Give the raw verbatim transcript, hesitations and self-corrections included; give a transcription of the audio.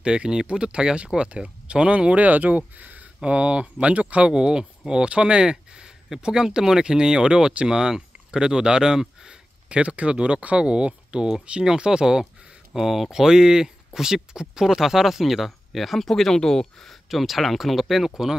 때 굉장히 뿌듯하게 하실 것 같아요. 저는 올해 아주 어, 만족하고 어, 처음에 폭염 때문에 굉장히 어려웠지만 그래도 나름 계속해서 노력하고 또 신경 써서 어, 거의 구십구 퍼센트 다 살았습니다. 예, 한 포기 정도 좀 잘 안 크는 거 빼놓고는.